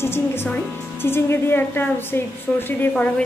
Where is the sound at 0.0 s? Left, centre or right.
Left.